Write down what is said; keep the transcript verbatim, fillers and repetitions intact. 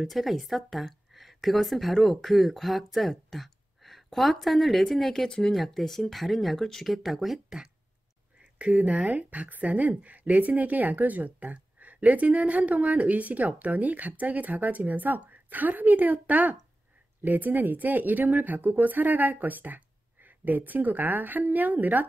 물체가 있었다. 그것은 바로 그 과학자였다. 과학자는 레진에게 주는 약 대신 다른 약을 주겠다고 했다. 그날 박사는 레진에게 약을 주었다. 레진은 한동안 의식이 없더니 갑자기 작아지면서 사람이 되었다. 레진은 이제 이름을 바꾸고 살아갈 것이다. 내 친구가 한 명 늘었다.